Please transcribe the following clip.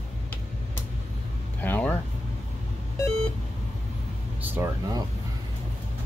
Power. Starting up.